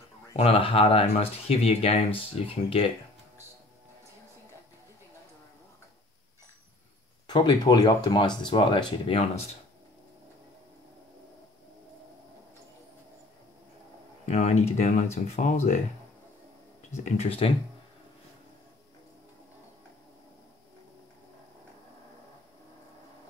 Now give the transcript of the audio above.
One of the harder and most heavier games you can get. Probably poorly optimized as well, actually, to be honest. Oh, I need to download some files there, which is interesting.